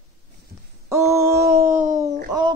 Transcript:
Oh.